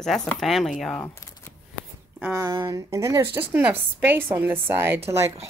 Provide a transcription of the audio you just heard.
That's a family, y'all. And then there's just enough space on this side to like